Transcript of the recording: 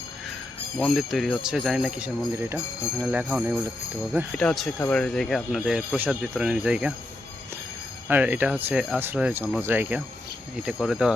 মন্দির তৈরি হচ্ছে, জানি না কিসের মন্দির এটা, ওখানে লেখাও নেই উল্লেখিতভাবে। এটা হচ্ছে খাবারের জায়গা, আপনাদের প্রসাদ বিতরণের জায়গা। আর এটা হচ্ছে আশ্রয়ের জন্য জায়গা, এটা করে দেওয়া।